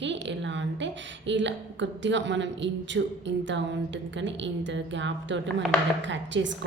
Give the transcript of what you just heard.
ఎలా అంటే ఇలా కొద్దిగా మనం ఇంచు ఇంత ఉంటుంది కానీ ఇంత గ్యాప్ తోటి మనం ఇలా కట్ చేసుకోవాలి.